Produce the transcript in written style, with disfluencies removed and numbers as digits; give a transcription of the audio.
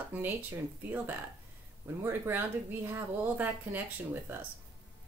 In nature and feel that. When we're grounded, we have all that connection with us.